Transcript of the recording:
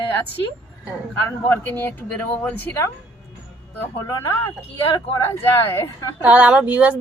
আছি, কারণ বরকে নিয়ে একটু বেরোবো বলছিলাম, তো হলো না, কি আর করা যায়। তাহলে আমার ভিউয়ার্স।